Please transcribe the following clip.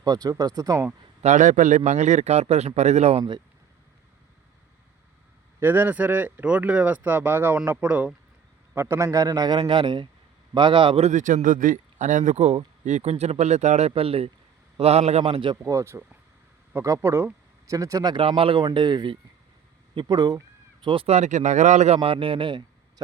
చెప్పవచ్చు. ప్రస్తుతం తాడేపల్లి మంగళగిరి కార్పొరేషన్ పరిధిలో ఉంది. ఏదైనా సరే రోడ్ల వ్యవస్థ బాగా ఉన్నప్పుడు పట్టణం కానీ నగరం కానీ బాగా అభివృద్ధి చెందుద్ది అనేందుకు ఈ కుంచనపల్లి, తాడేపల్లి ఉదాహరణలుగా మనం చెప్పుకోవచ్చు. ఒకప్పుడు చిన్న చిన్న గ్రామాలుగా ఉండేవి ఇవి. ఇప్పుడు చూస్తానికి నగరాలుగా మారినాయని.